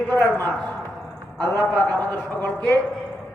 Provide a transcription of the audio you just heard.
করার মাস। আল্লাহ পাক আমাদের সকলকে।